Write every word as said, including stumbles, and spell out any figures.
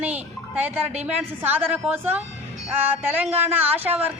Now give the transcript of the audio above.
తదితర డిమాండ్స్ సాధన కోసం ఆ, తెలంగాణ ఆశా వర్కర్.